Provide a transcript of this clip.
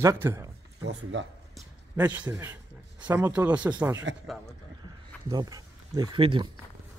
Zahteve? To su, da. Nećete više. Samo to da se slaže. Dobro, da ih vidim.